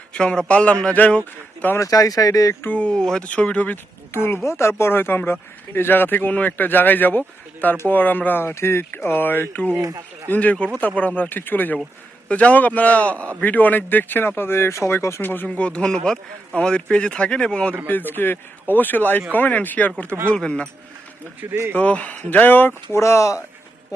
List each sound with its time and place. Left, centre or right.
0.1 s speech: centre
1.8 s speech: left
2.6 s speech: centre
15.4 s speech: centre
17.8 s speech: left
21.5 s speech: right
21.8 s speech: centre; by 23.4 s left